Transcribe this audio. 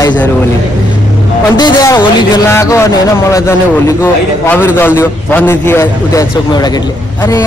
गाइजहरू होली। अनि त्यही त यार होली खेल्न आएको, अनि होइन मलाई त नि होलीको अबिर दलिदियो भन्दै थिए उता चोकमा एउटा केटीले। अरे।